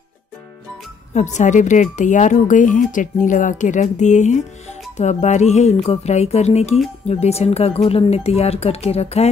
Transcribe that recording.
अब सारे ब्रेड तैयार हो गए हैं, चटनी लगा के रख दिए हैं। तो अब बारी है इनको फ्राई करने की। जो बेसन का घोल हमने तैयार करके रखा है।